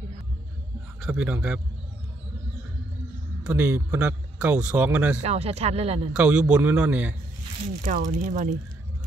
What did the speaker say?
ครับพี่น้องครับ ตัวนี้เพิ่นว่า 92 กันนะ เก้าชัดๆ เลยล่ะนั่น เก้าอยู่บนแม่นบ่เนี่ย นี่เก้านี่เห็นบ่นี่